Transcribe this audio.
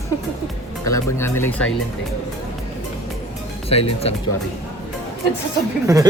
Kalaban nga nila yung silent eh. Silent Sanctuary. Sasabi mo.